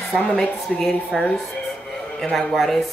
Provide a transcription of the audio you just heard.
So I'm gonna make the spaghetti first, and like while that's